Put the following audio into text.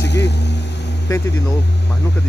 Conseguir, tente de novo, mas nunca